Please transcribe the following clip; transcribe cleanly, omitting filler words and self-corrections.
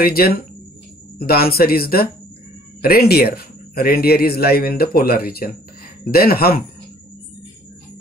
Region, the answer is the reindeer. Reindeer is live in the polar region. Then hump.